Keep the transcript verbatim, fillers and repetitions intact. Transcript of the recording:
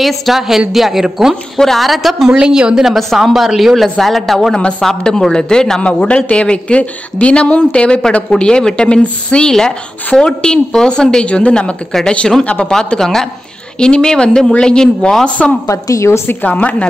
டேஸ்டா ஹெல்த்தியா இருக்கும். ஒரு அரை கப் முள்ளங்கியை வந்து நம்ம சாம்பார்லயோ இல்லை சாலட்டாவோ நம்ம சாப்பிடும் பொழுது நம்ம உடல் தேவைக்கு தினமும் தேவைப்படக்கூடிய விட்டமின் சில ஃபோர்டீன் பர்சன்டேஜ் வந்து நமக்கு கிடைச்சிரும். அப்ப பாத்துக்கோங்க, இனிமே வந்து முள்ளங்கியின் வாசம் பத்தி யோசிக்காம.